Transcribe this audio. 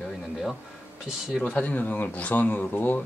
되어 있는데요. PC로 사진 전송을 무선으로.